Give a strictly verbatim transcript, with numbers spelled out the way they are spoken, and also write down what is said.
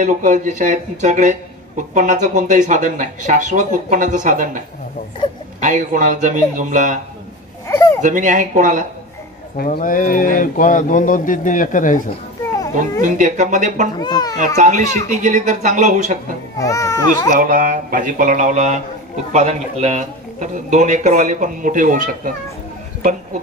लोक जे आहेत, तुमच्याकडे उत्पन्नाचं कोणतंही साधन नाही, शाश्वत उत्पन्नाचं साधन नाही. आहे का कोणाला जमीन जुमला? जमिनी आहे का कोणाला? कोणाला कोणा दोन दोन तीन तीन एकर आहे सर. दोन तीन एकर मध्ये पण अ, चांगली शेती केली तर चांगलं होऊ शकतं. हा. ऊस लावला, भाजीपाला लावला, उत्पादन घेतलं तर दोन एकरवाले पण मोठे होऊ शकतात. पण.